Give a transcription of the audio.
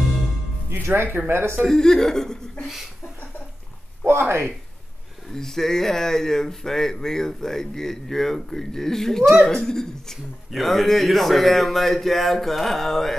You drank your medicine? Why? You see how it affect me if I get drunk or just retarded? I didn't see how much alcohol.